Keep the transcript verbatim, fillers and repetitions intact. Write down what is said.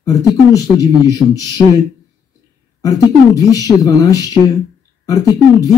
Artykułu sto dziewięćdziesiąt trzy, artykułu dwieście dwanaście, artykułu